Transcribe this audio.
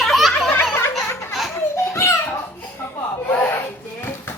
เขาบอกว่าไอ้เจ๊